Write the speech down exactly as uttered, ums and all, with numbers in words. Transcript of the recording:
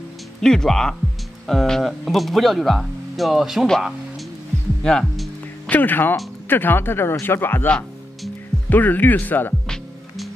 绿爪，呃，不不叫绿爪，叫熊爪。你看，正常正常，它这种小爪子啊，都是绿色的。